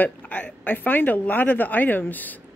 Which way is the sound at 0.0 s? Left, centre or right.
Left.